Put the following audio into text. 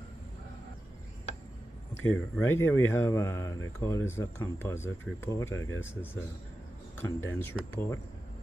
Okay, right here we have, they call this a composite report. I guess it's a condensed report.